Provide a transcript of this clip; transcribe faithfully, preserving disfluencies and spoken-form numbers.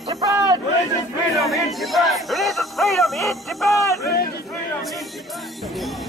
Tibet! Religious freedom in Tibet! Religious freedom in Tibet! Religious freedom in Tibet!